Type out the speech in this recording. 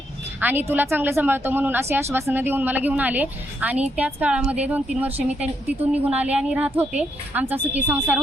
आणि तुला चांगलं सांभाळतो म्हणून असे आश्वासनं देऊन मला घेऊन आले. आणि त्याच काळामध्ये 2-3 वर्ष मी तिथून निघून आले आणि राहत होते. आमचा सुखी संसार.